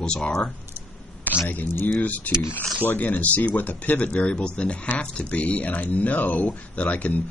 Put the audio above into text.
Are. I can use to plug in and see what the pivot variables then have to be, and I know that I can